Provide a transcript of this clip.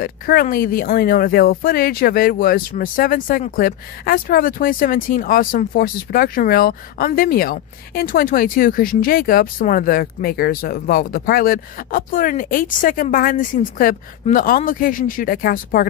Currently, the only known available footage of it was from a 7-second clip as part of the 2017 Awesome Forces production reel on Vimeo. In 2022, Christian Jacobs, one of the makers involved with the pilot, uploaded an 8-second behind-the-scenes clip from the on-location shoot at Castle Park.